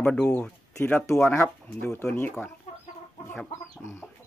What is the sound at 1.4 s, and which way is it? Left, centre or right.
Speech, left.